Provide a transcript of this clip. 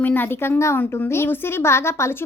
అధికంగా ఉంటుంది. ఈ ఉసిరి బాగా పలుచు.